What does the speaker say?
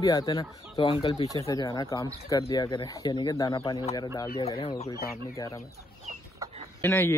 भी आते हैं ना तो अंकल पीछे से जो है ना काम कर दिया करें, यानी कि दाना पानी वगैरह डाल दिया करें, और कोई काम नहीं कह रहा मैं ना। ये।